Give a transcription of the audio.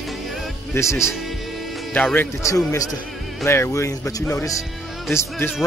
This is directed to Mr. Larry Williams, but you know this.